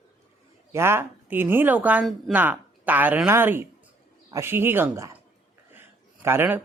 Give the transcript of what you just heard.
ह्या तिन्ही लोकांना तारणारी अशी ही गंगा. कारण.